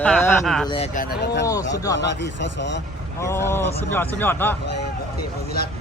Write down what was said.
ดูแลกันนะครับ โอ้ สุดยอดเนาะ ว่าที่ สส. โอ้ สุดยอด สุดยอดเนาะ เทพวิรัต